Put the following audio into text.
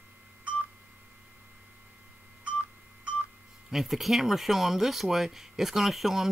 And if the camera show them this way, it's going to show them